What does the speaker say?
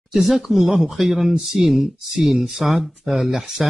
جزاكم الله خيرا. سين سين صاد الأحساء.